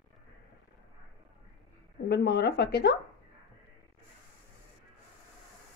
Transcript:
بالمغرفه كده.